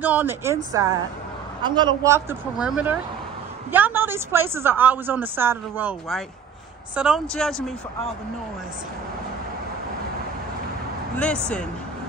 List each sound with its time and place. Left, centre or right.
0.0 s a woman's voice: centre
11.1 s a woman's voice: centre